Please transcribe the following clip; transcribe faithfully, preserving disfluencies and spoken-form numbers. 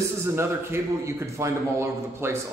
This is another cable. You could find them all over the place.